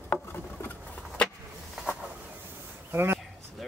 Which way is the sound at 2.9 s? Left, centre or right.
Right.